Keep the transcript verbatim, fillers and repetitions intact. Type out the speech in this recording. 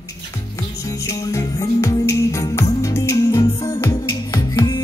Chỉ cho lệ hoen đôi mi để con tim buồn phơ. Khi.